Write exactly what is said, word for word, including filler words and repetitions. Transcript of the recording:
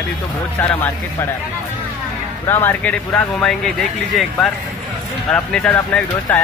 अभी तो बहुत सारा मार्केट पड़ा है अपने पास, पूरा मार्केट है, पूरा घुमाएंगे, देख लीजिए एक बार। और अपने साथ अपना एक दोस्त आया।